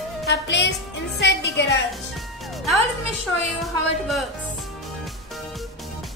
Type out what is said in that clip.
are placed inside the garage. Now let me show you how it works.